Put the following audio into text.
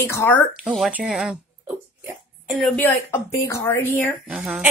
Heart. Oh, watch your arm. Oh, yeah. And it'll be like a big heart in here.